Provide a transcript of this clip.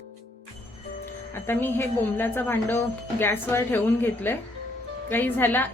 आता मी हे बोंबलाचं भांडं गॅसवर ठेवून घेतलंय. काही झाला.